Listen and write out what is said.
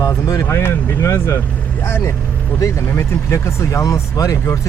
Lazım böyle. Aynen, bilmezler. Yani o değil de Mehmet'in plakası yalnız var ya, görse.